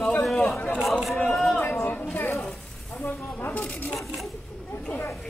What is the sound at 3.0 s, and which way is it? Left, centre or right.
Speech, left.